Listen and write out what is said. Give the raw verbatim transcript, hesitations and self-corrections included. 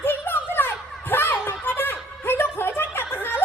ทิ้งลูกฉันเลยทำยังไงก็ได้ ให้ลูกเขยฉันกลับมาหา